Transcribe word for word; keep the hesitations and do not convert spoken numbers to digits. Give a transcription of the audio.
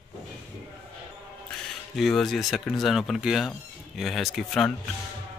जी viewers, ये second design open किया है, ये है इसकी फ्रंट।